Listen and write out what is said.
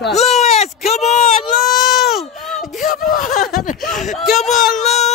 Lewis, come on, Lou! Come on! Come on, Lou!